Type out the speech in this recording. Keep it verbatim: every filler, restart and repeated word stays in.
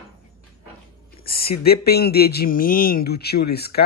Se depender de mim, do tio Liscar,